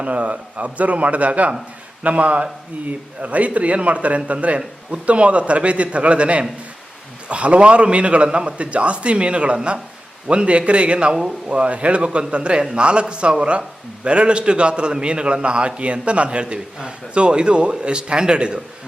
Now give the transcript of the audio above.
ನಾನು ಅಬ್ಸರ್ವ್ ಮಾಡಿದಾಗ ನಮ್ಮ ಈ ರೈತರು ಏನು ಮಾಡ್ತಾರೆ ಅಂತಂದರೆ, ಉತ್ತಮವಾದ ತರಬೇತಿ ತಗೊಳ್ಳದೇ ಹಲವಾರು ಮೀನುಗಳನ್ನು ಮತ್ತು ಜಾಸ್ತಿ ಮೀನುಗಳನ್ನು ಒಂದು ಎಕರೆಗೆ ನಾವು ಹೇಳಬೇಕು ಅಂತಂದರೆ 4000 ಬೆರಳಷ್ಟು ಗಾತ್ರದ ಮೀನುಗಳನ್ನು ಹಾಕಿ ಅಂತ ನಾನು ಹೇಳ್ತೀವಿ. ಸೊ ಇದು ಸ್ಟ್ಯಾಂಡರ್ಡ್ ಇದು.